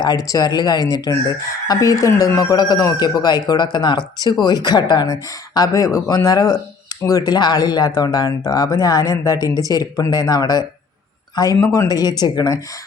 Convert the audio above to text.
അടിച്ചുവാരൽ കഴിഞ്ഞിട്ടുണ്ട്. അപ്പോൾ ഈ തിണ്ടുമ്മ കൂടെ ഒക്കെ നോക്കിയപ്പോൾ കൈക്കൂടൊക്കെ നിറച്ച് കോഴിക്കാട്ടാണ്. അപ്പോൾ ഒന്നര വീട്ടിൽ ആളില്ലാത്തതുകൊണ്ടാണ് കേട്ടോ. അപ്പോൾ ഞാൻ എന്താട്ടി എന്റെ ചെരുപ്പുണ്ടായിരുന്നു അവിടെ അയിമ കൊണ്ടുപോയി വെച്ചേക്കണ്.